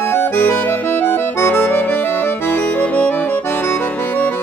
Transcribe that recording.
(no speech)